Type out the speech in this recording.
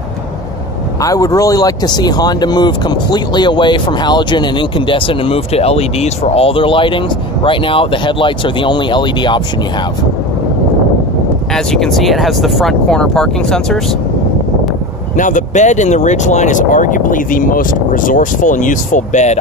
I would really like to see Honda move completely away from halogen and incandescent and move to LEDs for all their lightings. Right now, the headlights are the only LED option you have. As you can see, it has the front corner parking sensors. Now, the bed in the Ridgeline is arguably the most resourceful and useful bed.